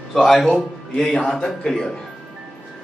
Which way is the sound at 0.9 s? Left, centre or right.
Centre.